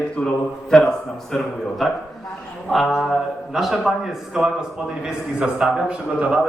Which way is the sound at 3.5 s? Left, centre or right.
Centre.